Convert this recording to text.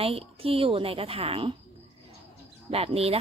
ที่อยู่ในกระถาง แบบนี้นะ